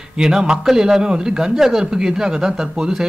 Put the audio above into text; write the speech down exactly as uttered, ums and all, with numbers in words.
ஏன்னா மக்கள் எல்லாமே வந்துட்டு கஞ்சா கருப்புக்கு எதிராக தான் தற்போது.